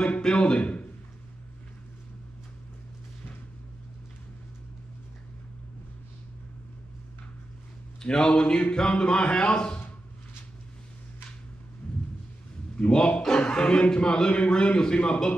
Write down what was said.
Building. You know, when you come to my house, you walk, come into my living room, you'll see my book.